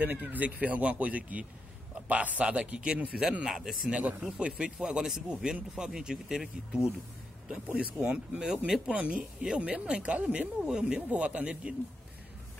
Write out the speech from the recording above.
Aqui dizer que fez alguma coisa aqui, passada aqui, que eles não fizeram nada. Esse negócio tudo foi feito, foi agora nesse governo do Fábio Gentil que teve aqui, tudo. Então é por isso que o homem, eu mesmo por mim, eu mesmo lá em casa mesmo, eu mesmo vou votar nele.